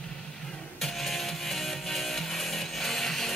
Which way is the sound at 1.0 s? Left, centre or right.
Centre.